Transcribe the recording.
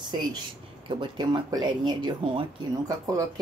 Vocês que eu botei uma colherinha de rum aqui, nunca coloquei.